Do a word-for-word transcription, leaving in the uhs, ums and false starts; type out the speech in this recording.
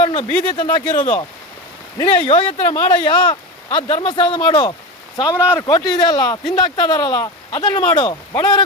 ಬೀದಿ ತಂದು ಹಾಕಿರೋದು. ನಿನಗೆ ಯೋಗ್ಯತೆ ಮಾಡಯ್ಯ, ಆ ಧರ್ಮಸ್ಥಳದ ಮಾಡು. ಸಾವಿರಾರು ಕೋಟಿ ಇದೆ ಅಲ್ಲ, ತಿಂದಾಕ್ತಾ ಇದಾರಲ್ಲ, ಅದನ್ನು ಮಾಡು. ಬಡವರಿಗೆ.